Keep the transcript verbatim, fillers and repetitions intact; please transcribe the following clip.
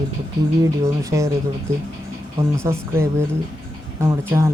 ഈ വീഡിയോ ഒന്ന് ഷെയർ ചെയ്ത് കൊടുത്ത് ഒന്ന് സബ്സ്ക്രൈബ് ചെയ്ത് നമ്മുടെ ചാനൽ.